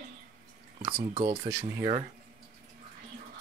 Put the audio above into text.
Got some goldfish in here.